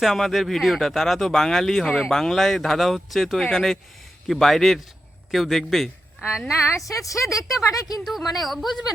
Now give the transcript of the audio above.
আমাদের ভিডিওটা, তারা তো বাঙালি হবে, বাংলায় ধাঁধা হচ্ছে, তো এখানে কি বাইরের কেউ দেখবে? না, সে দেখতে পারে, কিন্তু মানে বুঝবে।